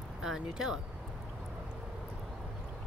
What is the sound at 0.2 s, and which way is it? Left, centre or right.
Speech, centre.